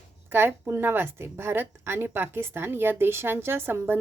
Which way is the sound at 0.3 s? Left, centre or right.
Right.